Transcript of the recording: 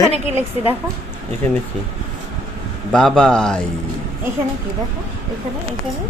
এখানে কি লিখছি দেখো। এখানে কি? বাবাই। এখানে কি দেখো, এখানে এখানে।